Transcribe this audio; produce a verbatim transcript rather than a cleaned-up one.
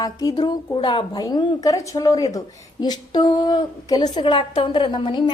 ಹಾಕಿದ್ರೂ ಕೂಡ ಭಯಂಕರ ಚಲೋ ರೀ ಅದು. ಎಷ್ಟೋ ಕೆಲಸಗಳಾಗ್ತಾವಂದ್ರೆ ನಮ್ಮ ಮನೆ.